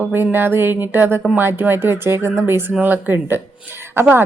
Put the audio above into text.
പിന്നെ അത് കഴിഞ്ഞിട്ട് അതൊക്കെ മാറ്റി മാറ്റി വെച്ചേക്കുന്ന ബേസിനുകളൊക്കെ ഉണ്ട്. അപ്പോൾ.